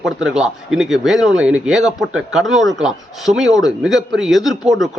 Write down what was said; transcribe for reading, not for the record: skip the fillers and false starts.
படுத்திருக்கலாம், இன்னைக்கு வேதனையோடு, இன்னைக்கு ஏகப்பட்ட கடனோடு இருக்கலாம், சுமையோடு மிகப்பெரிய எதிர்ப்போடு இருக்கலாம்.